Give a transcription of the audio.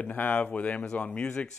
Have with Amazon Music.